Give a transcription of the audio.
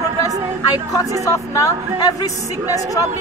Progress, I cut it off now. Every sickness troubling.